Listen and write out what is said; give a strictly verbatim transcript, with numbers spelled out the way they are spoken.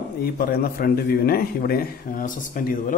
ഈ പറയുന്ന ഫ്രണ്ട് വ്യൂവിനെ ഇവിടെ സസ്പെൻഡ് ചെയ്തപോലെ.